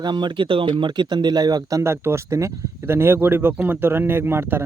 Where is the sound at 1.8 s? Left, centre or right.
Right.